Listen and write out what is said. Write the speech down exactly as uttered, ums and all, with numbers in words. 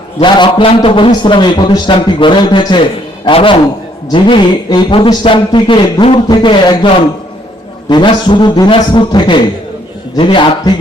যার অক্লান্ত পরিশ্রমে এই প্রতিষ্ঠানটি গড়ে উঠেছে এবং যিনি এই প্রতিষ্ঠানটিকে দূর থেকে একজন দিনাজ শুধু দিনাজপুর থেকে যিনি আর্থিক।